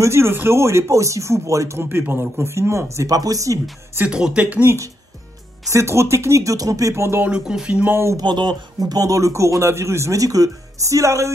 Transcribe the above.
Me dis, le frérot, il est pas aussi fou pour aller tromper pendant le confinement. C'est pas possible. C'est trop technique. C'est trop technique de tromper pendant le confinement ou pendant le coronavirus. Je me dis que s'il a réussi